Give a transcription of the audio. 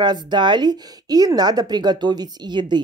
Раздали, и надо приготовить еды.